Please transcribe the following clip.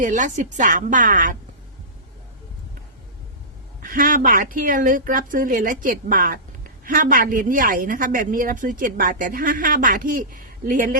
เหรียญละ13 บาท 5 บาทที่ระลึกรับซื้อเหรียญละ7 บาท 5 บาทเหรียญใหญ่นะคะ แบบนี้รับซื้อ7 บาท แต่ถ้า5 บาทที่เหรียญ